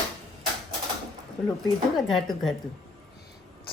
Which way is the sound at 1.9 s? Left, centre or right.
Centre.